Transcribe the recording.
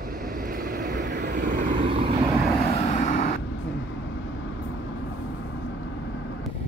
(no speech)